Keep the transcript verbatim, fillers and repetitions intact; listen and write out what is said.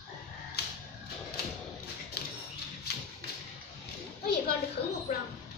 Có gì con được thử một lần.